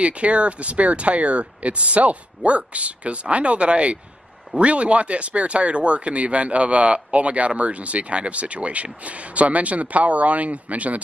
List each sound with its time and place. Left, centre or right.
0.0 s speech: right